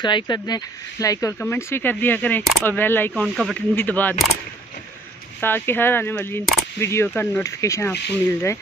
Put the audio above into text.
Subscribe कर दें, like और कमेंट्स भी कर दिया करें और बेल आइकॉन का बटन भी दबा दें ताकि हर आने वाली वीडियो का नोटिफिकेशन आपको मिल जाए।